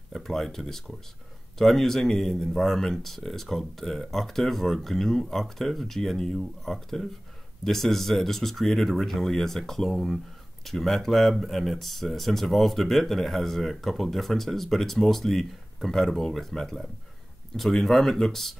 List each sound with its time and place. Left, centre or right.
0.1 s speech: centre